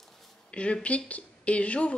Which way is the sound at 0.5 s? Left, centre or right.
Left.